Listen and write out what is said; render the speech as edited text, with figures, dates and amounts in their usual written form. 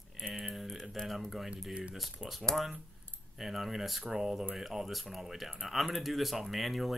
And then I'm going to do this plus 1, and I'm going to scroll all this one all the way down. Now I'm going to do this all manually.